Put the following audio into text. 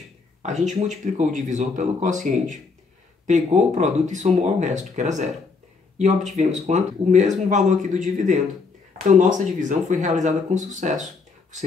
A gente multiplicou o divisor pelo quociente, pegou o produto e somou ao resto, que era zero. E obtivemos quanto? O mesmo valor aqui do dividendo. Então, nossa divisão foi realizada com sucesso.